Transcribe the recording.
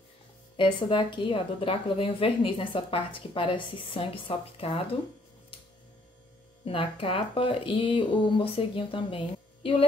Essa daqui, ó, do Drácula, vem o verniz nessa parte que parece sangue salpicado. Na capa e o morceguinho também. E o